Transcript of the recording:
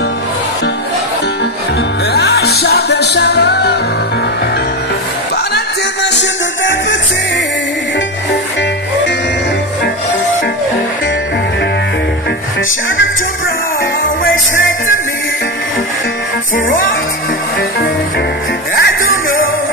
I shot the sheriff, but I did not shoot the deputy. Sheriff John Brown always hated me for what? I don't know.